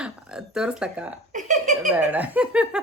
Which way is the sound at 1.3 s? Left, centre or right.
Right.